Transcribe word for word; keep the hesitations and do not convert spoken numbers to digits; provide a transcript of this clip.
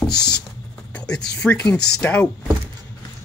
It's freaking stout.